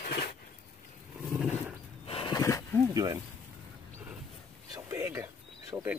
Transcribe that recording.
What are you doing? So big. So big.